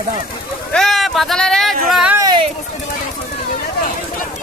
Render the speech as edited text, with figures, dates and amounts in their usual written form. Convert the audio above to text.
এ বাজালে রে জোড়া।